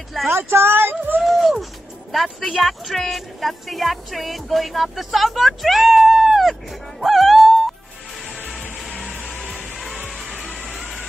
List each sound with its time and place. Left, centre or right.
0.3 s speech: right
1.2 s music: centre
2.1 s speech: centre
7.0 s music: centre
9.3 s music: centre